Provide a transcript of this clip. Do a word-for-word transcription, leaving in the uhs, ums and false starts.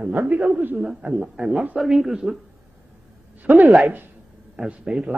Have not become Krishna. I am not, I am not serving Krishna. So many lives I have spent.